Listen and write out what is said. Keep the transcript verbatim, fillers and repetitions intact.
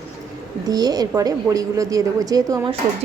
দিয়ে এরপরে বড়িগুলো দিয়ে দেবো। যেহেতু আমার সবজি।